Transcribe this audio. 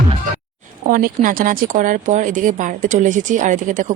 অনেক নাচানাচি করার পর এদিকে বাড়িতে চলে এসেছি। আর এদিকে দেখো।